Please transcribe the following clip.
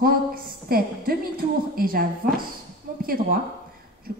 Rock, step, demi-tour et j'avance mon pied droit. Je